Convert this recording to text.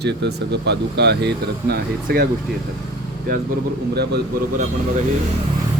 येतं सगळं, पादुका आहेत, रत्न आहेत, सगळ्या गोष्टी येतात. त्याचबरोबर उमऱ्याबरोबर आपण बघा हे.